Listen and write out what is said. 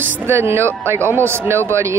Almost nobody.